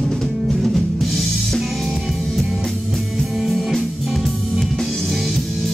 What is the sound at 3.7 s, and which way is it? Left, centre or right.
Music, centre.